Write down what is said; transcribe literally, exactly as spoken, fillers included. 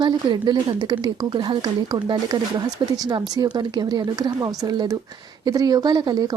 యోగాలకు రెండు లేదా అంతకంటే ఎక్కువ గ్రహాల కలయిక ఉండాలి. కానీ బృహస్పతి ఇచ్చిన అంశయోగానికి ఎవరి అనుగ్రహం అవసరం లేదు. ఇతర యోగాల కలయిక.